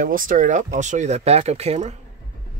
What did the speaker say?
And we'll start it up. I'll show you that backup camera.